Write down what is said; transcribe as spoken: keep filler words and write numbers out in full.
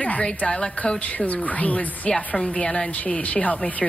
A great dialect coach who, who was, yeah, from Vienna, and she, she helped me through.